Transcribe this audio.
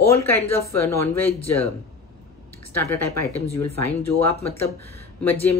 All kinds of non veg starter type items you will find, जो आप मतलब मजे।